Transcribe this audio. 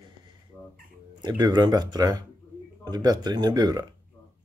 Är buren bättre? Är det bättre inne i buren?